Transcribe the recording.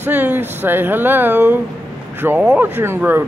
See, say hello. Georgian Road.